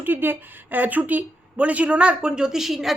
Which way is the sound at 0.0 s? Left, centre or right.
Right.